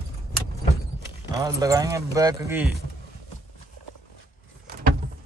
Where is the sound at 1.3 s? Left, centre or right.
Centre.